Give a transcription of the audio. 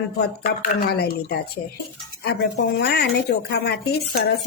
1/4 cup પૌવા લઈ લીધા છે. આપણે પૌવા અને ચોખામાંથી સરસ.